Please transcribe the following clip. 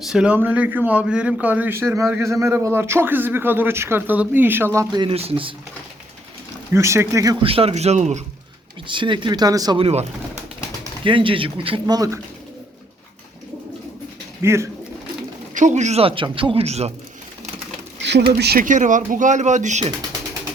Selamünaleyküm abilerim, kardeşlerim, herkese merhabalar. Çok hızlı bir kadro çıkartalım. İnşallah beğenirsiniz. Yüksekteki kuşlar güzel olur. Bir sinekli bir tane sabuni var. Gencecik, uçurtmalık. Bir. Çok ucuza atacağım, çok ucuza. Şurada bir şekeri var. Bu galiba dişi.